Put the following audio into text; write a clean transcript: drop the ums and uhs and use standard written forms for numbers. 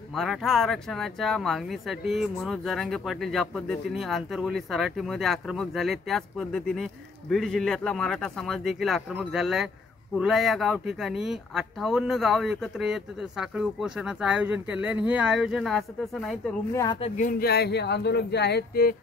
मराठा आरक्षणाच्या मागणीसाठी मनोज जरांगे पाटील ज्या पद्धतीने आंतरवली सराटीमध्ये आक्रमक झाले, त्याच पद्धतीने बीड जिल्ह्यातला मराठा समाज देखील आक्रमक झाला आहे. कुर्ला या गाव ठिकाणी 58 गाव एकत्र येत साखळी उपोषणाचं आयोजन केलं आहे आणि हे आयोजन असं तसं नाही तर रुमणे हातात घेऊन जे आहे हे आंदोलक जे आहेत ते.